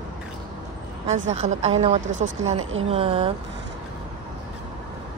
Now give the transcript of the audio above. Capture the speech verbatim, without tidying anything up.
Mazza qilib aylanyaptilar, soskalarni emib.